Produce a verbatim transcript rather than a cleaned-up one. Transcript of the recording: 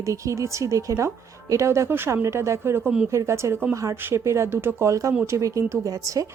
দেখিয়ে দিচ্ছি, দেখে নাও। এটাও দেখো, সামনেটা দেখো, এরকম মুখের কাছে এরকম হার্ট শেপের আর দুটো কলকা মোটিভে কিন্তু গেছে।